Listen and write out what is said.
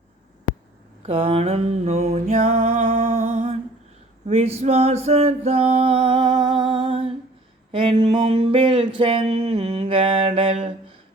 കാണുന്നു ഞാൻ വിശ്വാസത്താൽ എൻ മുമ്പിൽ ചെങ്കടൽ.